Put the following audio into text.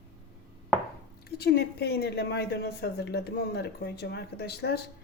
İçine peynirle maydanoz hazırladım. Onları koyacağım arkadaşlar.